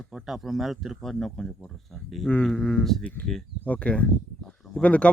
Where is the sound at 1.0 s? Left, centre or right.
Centre.